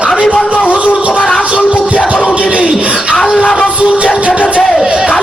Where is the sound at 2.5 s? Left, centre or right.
Right.